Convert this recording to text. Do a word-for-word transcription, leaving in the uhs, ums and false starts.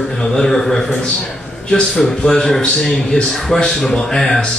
And a letter of reference, just for the pleasure of seeing his questionable ass.